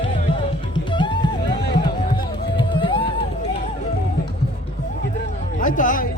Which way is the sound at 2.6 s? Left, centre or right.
Centre.